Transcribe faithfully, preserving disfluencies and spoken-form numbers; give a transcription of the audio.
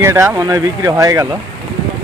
এটা মনে হয় বিক্রি হয়ে গেল।